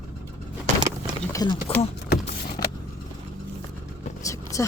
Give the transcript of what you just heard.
이렇게 놓고 책자.